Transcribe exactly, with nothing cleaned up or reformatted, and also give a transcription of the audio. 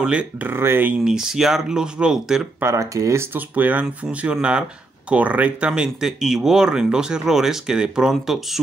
Reiniciar los routers para que estos puedan funcionar correctamente y borren los errores que de pronto